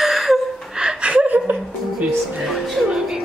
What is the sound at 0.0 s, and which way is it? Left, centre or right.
Gasp, centre.